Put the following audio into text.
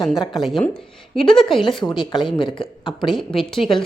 சந்திரக்கலையும் இடது கையில் சூரியக்கலையும் இருக்குது. அப்படி வெற்றிகள்,